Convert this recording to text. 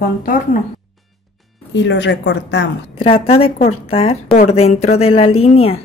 Contorno y lo recortamos. Trata de cortar por dentro de la línea.